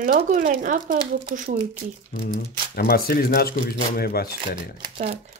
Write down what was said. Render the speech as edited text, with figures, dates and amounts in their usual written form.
Logo, line-up albo koszulki. A Marsylii znaczków już mamy chyba 4. Tak.